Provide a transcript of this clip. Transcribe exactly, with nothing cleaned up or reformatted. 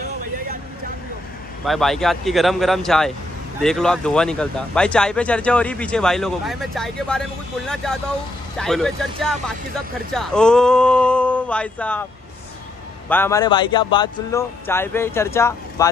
भाई भाई के हाथ की गरम गरम चाय देख लो आप, धुआं निकलता। भाई चाय पे चर्चा हो रही है पीछे भाई लोगों की। भाई मैं चाय के बारे में कुछ बोलना चाहता हूँ। चाय पे चर्चा, बाकी सब खर्चा। ओ भाई साहब, भाई हमारे भाई की आप बात सुन लो, चाय पे चर्चा।